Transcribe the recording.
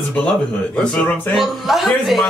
Belovedhood. You feel what I'm saying? Beloved. Here's my